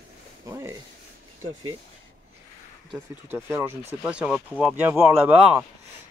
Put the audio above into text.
Ouais, tout à fait. Tout à fait, tout à fait. Alors je ne sais pas si on va pouvoir bien voir la barre.